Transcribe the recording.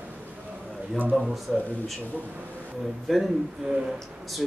Yandan vursa böyle bir şey olur mu? Benim.